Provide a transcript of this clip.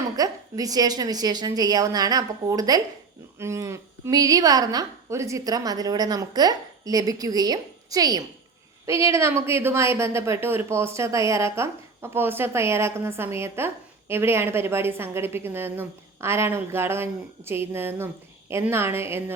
നമുക്ക് വിശേഷണം വിശേഷണം ചെയ്യാവുന്നതാണ്. അപ്പോൾ കൂടുതൽ മിഴിവാർന്ന ഒരു ചിത്രം അതിലൂടെ നമുക്ക് ലഭിക്കുകയും ചെയ്യും. പിന്നീട് നമുക്ക് ഇതുമായി ബന്ധപ്പെട്ട് ഒരു പോസ്റ്റർ തയ്യാറാക്കാം. ആ പോസ്റ്റർ തയ്യാറാക്കുന്ന സമയത്ത് എവിടെയാണ് പരിപാടി സംഘടിപ്പിക്കുന്നതെന്നും ആരാണ് ഉദ്ഘാടനം ചെയ്യുന്നതെന്നും എന്നാണ്.